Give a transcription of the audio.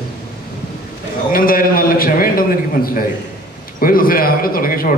എന്തായാലും നല്ല ക്ഷമയുണ്ടെന്ന് എനിക്ക് മനസ്സിലായി. ഒരു ദിവസം രാവിലെ തുടങ്ങിയ ഷോട്ട്.